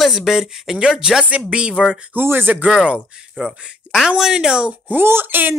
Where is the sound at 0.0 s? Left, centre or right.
Centre.